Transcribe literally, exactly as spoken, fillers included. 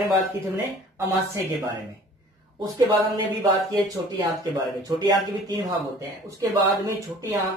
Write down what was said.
बात की थी हमने अमाशय के बारे में। उसके बाद हमने भी बात की है छोटी आंत के बारे में। छोटी आंत के भी तीन भाग होते हैं। उसके बाद में छोटी आंत।